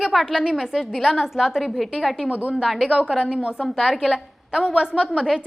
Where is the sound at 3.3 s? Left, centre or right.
Right.